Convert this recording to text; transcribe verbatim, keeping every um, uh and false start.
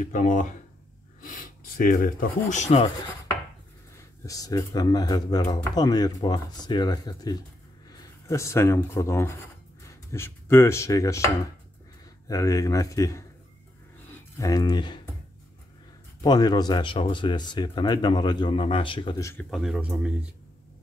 A szélét a húsnak, és szépen mehet bele a panírba, széleket így összenyomkodom, és bőségesen elég neki ennyi panírozás ahhoz, hogy ez szépen egybe maradjon, a másikat is kipanírozom így.